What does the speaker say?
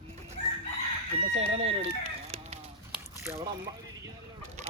ഇതിന്റെ സൈഡാണ് പരിപാടി. എവിടെ അമ്മ?